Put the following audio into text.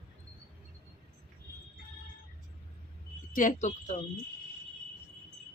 ఇటు తొక్కుతావు.